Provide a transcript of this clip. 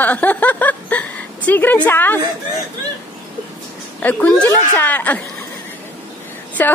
சீக்கிரம் குஞ்சுல.